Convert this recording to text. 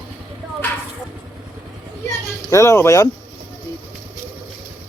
Kilala mo ba yon?